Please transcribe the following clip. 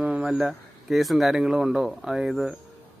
വല്ല കേസും കാര്യങ്ങളും ഉണ്ടോ, അതായത്.